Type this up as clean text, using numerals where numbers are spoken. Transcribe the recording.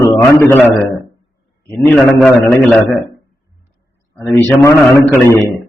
ஆண்டுகளாக எண்ணில் அடங்காத நிலைகளாக அந்த விஷமான அணுக்களையே.